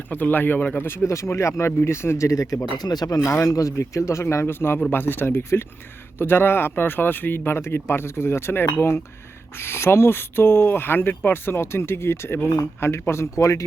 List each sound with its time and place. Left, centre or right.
0.1 s speech: left
3.2 s speech: left